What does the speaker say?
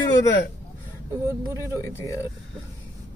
रो रहा है? बहुत बुरी रोई थी यार।